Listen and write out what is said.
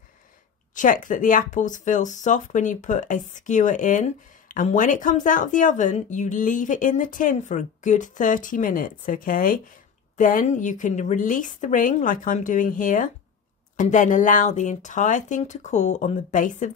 Check that the apples feel soft when you put a skewer in. And when it comes out of the oven, you leave it in the tin for a good 30 minutes, okay? Then you can release the ring like I'm doing here, and then allow the entire thing to cool on the base of